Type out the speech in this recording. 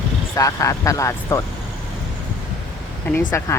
สาขาตลาดสด อันนี้สาขา